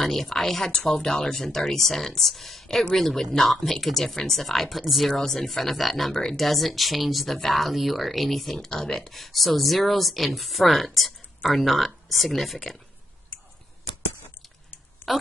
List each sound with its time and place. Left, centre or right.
0.0 s speech: centre
8.5 s speech: centre
15.0 s a sound: left